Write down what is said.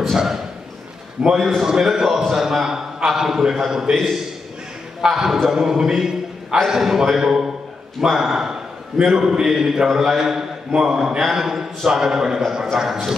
छ। म यो सम्मेलनको अवसरमा आफ्नो पुर्खाको देश, आफ्नो जन्मभूमि आइपुग्नु भएकोमा मेरो प्रिय मित्रहरूलाई म न्यानो स्वागत पनि गर्न चाहन्छु।